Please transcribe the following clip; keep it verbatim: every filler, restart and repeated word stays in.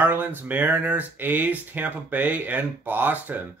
Marlins, Mariners, A's, Tampa Bay, and Boston.